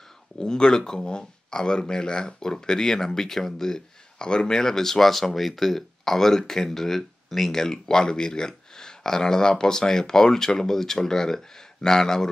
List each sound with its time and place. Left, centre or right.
0.4 s speech: left
5.1 s speech: centre